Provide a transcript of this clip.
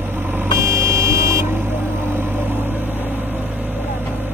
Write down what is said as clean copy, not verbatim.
(no speech)